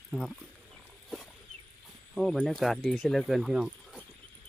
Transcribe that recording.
นะครับ โอ้บรรยากาศดีเสียเหลือเกินพี่น้อง